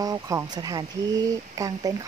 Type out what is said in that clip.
อบๆของสถานที่กางเต็นท์